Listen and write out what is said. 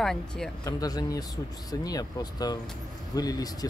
Гарантия. Там даже не суть в цене, просто вылились те.